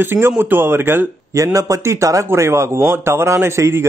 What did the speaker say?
சிங்கமுத்து அவர்கள் என்னை பத்தி தரக்குறைவாகவும் தவறான செய்திகள்.